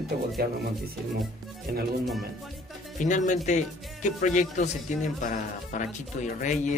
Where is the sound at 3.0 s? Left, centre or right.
Left.